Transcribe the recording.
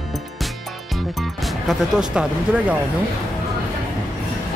Café tostado, muito legal, viu?